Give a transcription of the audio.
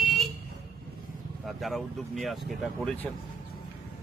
যারা উদ্যোগ নিয়ে আজকে এটা করেছেন।